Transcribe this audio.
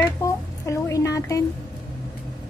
Po, haluin natin.